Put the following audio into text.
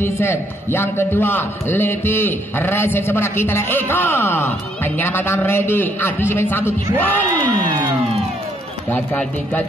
Set yang kedua Leti resep sebenarnya kita lihat Eka penyelamatan ready Adi main satu tipuan gagal.